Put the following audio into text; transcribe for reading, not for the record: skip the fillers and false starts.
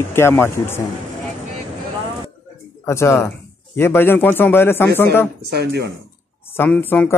क्या मार्केट से हैं। अच्छा, ये भाईजान कौन सा मोबाइल है? सैमसंग का? 71। सैमसंग का।